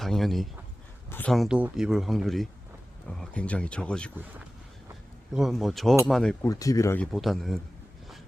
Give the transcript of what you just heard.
당연히 부상도 입을 확률이 굉장히 적어지고요. 이건 뭐 저만의 꿀팁이라기보다는.